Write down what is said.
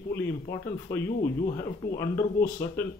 Equally important for you. You have to undergo certain